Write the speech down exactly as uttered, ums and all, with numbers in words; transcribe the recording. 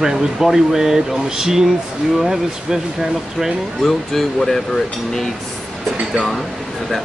Train with body weight or machines? You have a special kind of training? We'll do whatever it needs to be done for that.